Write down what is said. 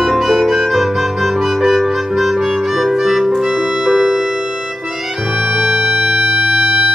(no speech)